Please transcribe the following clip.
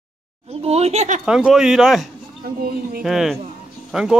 韩国瑜。韩国瑜来。韩国瑜没头发。韩国。